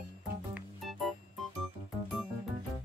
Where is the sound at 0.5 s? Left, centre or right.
Centre.